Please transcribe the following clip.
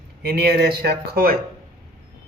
એની હારે આ શાક ખવાય.